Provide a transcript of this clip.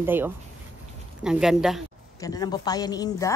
Inday, oh. Ang ganda. Ganda ng papaya ni Inday.